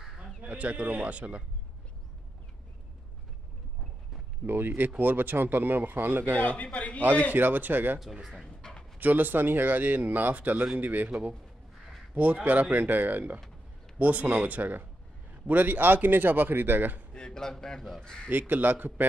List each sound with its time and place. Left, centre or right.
0.4 s speech: right
4.5 s speech: right
6.3 s a man's voice: left
7.3 s speech: right
8.0 s speech: centre
8.5 s a sound: centre
9.0 s speech: right
12.4 s speech: right
17.1 s speech: centre
18.5 s speech: right